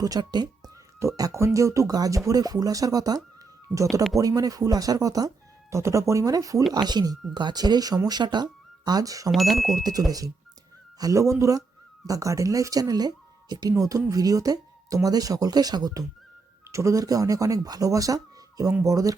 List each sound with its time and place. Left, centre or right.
0.0 s speech: right
0.9 s speech: right
4.2 s speech: right
9.3 s speech: centre
10.1 s speech: right
16.7 s speech: right